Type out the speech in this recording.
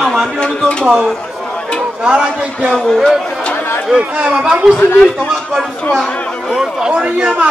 Àwọn àmì lọ́dún tó ń bọ̀ o, arájẹ jẹun o. Ẹ bàbá Mùsùlùmí tó máa kọrin fún wa, orin yẹn máa.